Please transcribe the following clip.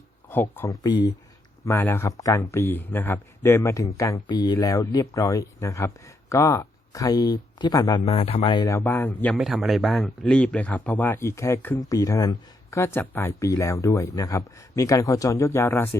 6 ของปี มาแล้วครับกลางปีนะครับ เดินมาถึงกลางปีแล้วเรียบร้อยนะครับ ก็ใครที่ผ่านมาทำอะไรแล้วบ้าง ยังไม่ทำอะไรบ้างรีบเลยครับ เพราะว่าอีกแค่ครึ่งปีเท่านั้นก็จะปลายปีแล้วด้วยนะครับ มีการโคจรยกย้ายราศี